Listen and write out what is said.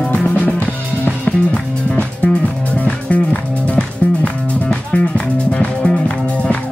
(no speech)